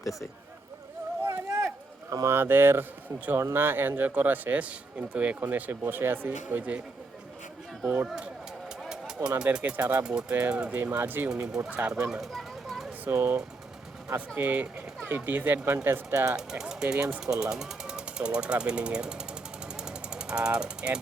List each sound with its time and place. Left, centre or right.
1.2 s a sound: right
2.2 s speech: right
8.0 s speech: centre
8.8 s a sound: centre
9.4 s speech: centre
10.8 s speech: right
12.0 s a sound: centre
13.1 s speech: right
16.3 s speech: centre
17.4 s jackhammer: centre